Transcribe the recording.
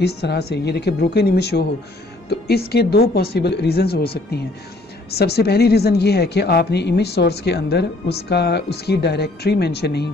इस तरह से ये देखिए broken image show हो, तो इसके दो पॉसिबल रीजंस हो सकती हैं। सबसे पहली रीज़न ये है कि आपने इमेज सोर्स के अंदर उसकी डायरेक्टरी मेंशन नहीं।